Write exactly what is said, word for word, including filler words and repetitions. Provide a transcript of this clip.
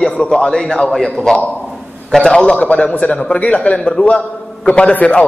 Yafruta alaina aw ayatgha. Kata Allah kepada Musa dan Harun, pergilah kalian berdua kepada Fir'aun.